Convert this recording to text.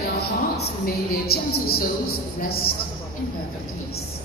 Our hearts, may their gentle souls rest in perfect peace.